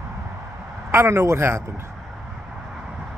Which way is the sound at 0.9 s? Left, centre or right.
Right.